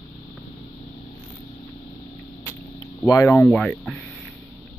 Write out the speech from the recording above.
White on white.